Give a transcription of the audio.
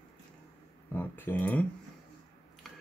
Okay.